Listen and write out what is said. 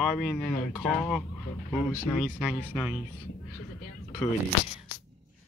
Driving in a car. Ooh, it's nice, nice, nice. Pretty.